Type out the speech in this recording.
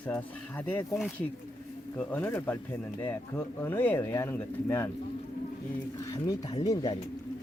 4대 공식 그 언어를 발표했는데 그 언어에 의하는 것 같으면 이 감이 달린 자리.